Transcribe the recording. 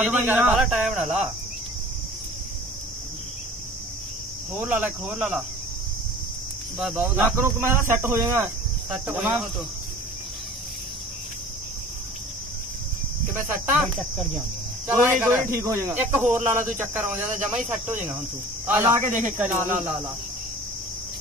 نہیں کر، باہلا ٹائم نہ لا۔ ہور لا لے، اک ہور لا لا۔ بس بہت۔ نک نک میں سیٹ ہو جائے گا۔ سیٹ ہو جائے گا ہن توں۔ کیویں سیٹ آ؟ چکر جیہے آؤندے۔ چل کوئی نہیں، کوئی نی، ٹھیک ہو جائے گا۔ اک ہور لا لا توں، چکر آؤندے تاں جما ہی سیٹ ہو جائے گا ہن توں۔ آ لا کے دیکھ اک واری۔ لا لا لا لا۔